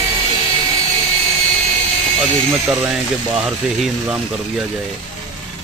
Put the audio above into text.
अब इसमें कर रहे हैं कि बाहर से ही इंतज़ाम कर दिया जाए।